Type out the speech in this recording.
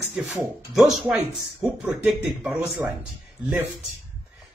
64, those whites who protected Barotseland left.